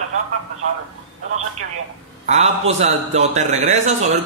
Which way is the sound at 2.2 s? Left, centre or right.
Centre.